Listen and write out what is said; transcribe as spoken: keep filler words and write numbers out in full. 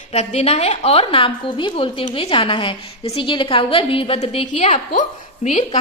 रख देना है और नाम को भी बोलते हुए जाना है। जैसे ये लिखा हुआ है वीरभद्र, देखिए आपको वीर।